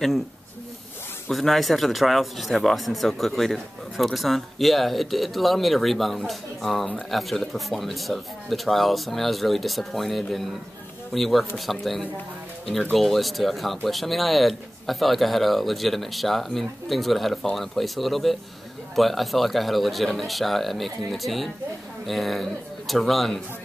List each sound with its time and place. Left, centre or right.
1.3 s speech: centre